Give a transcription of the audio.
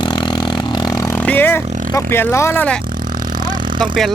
พี่เอต้องเปลี่ยนล้อแล้วแหละ ต้องเปลี่ยน